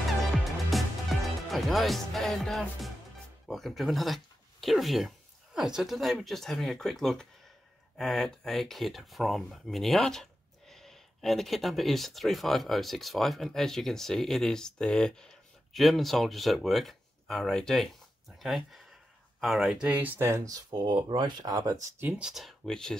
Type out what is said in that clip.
Hi guys, and welcome to another kit review. Alright, so today we're just having a quick look at a kit from MiniArt, and the kit number is 35065, and as you can see, it is their German Soldiers at Work RAD. Okay, RAD stands for Reich Arbeitsdienst, which is